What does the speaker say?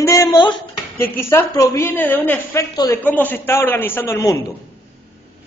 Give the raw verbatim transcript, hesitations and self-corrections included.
Entendemos que quizás proviene de un efecto de cómo se está organizando el mundo.